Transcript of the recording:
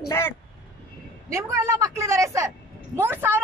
ನಿಮ್ಗೂ ಎಲ್ಲ ಮಕ್ಳಿದಾರೆ ಸರ್. 3000.